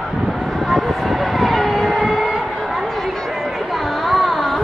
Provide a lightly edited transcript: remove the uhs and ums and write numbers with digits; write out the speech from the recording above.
아주 시원해. 아니, 우리 혜연이가.